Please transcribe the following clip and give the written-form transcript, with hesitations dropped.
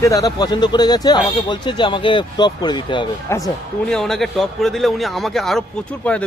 দাদা পছন্দ করে গেছে, আমাকে বলছে যে আমাকে টপ করে দিতে হবে। আচ্ছা। তো উনি ওনাকে টপ করে দিলে উনি আমাকে আরো প্রচুর পয়সা দেবে।